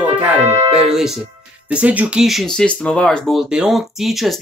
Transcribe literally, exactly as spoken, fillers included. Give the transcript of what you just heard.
Academy. Better listen. This education system of ours, bro, they don't teach us.